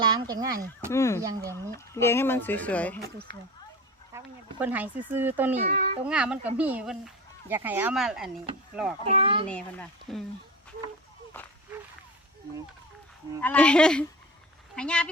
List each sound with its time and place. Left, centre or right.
0.0 s speech: centre
0.9 s speech: centre
4.1 s speech: centre
5.6 s a child's voice: right
6.1 s a child's voice: centre
9.0 s speech: centre
9.5 s speech: centre
11.3 s a sound: centre
13.4 s speech: centre